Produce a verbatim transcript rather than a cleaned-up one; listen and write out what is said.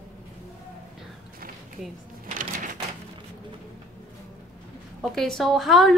Okay. Okay, so how